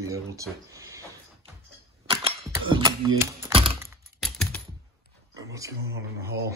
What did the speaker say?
Be able to alleviate what's going on in the hull.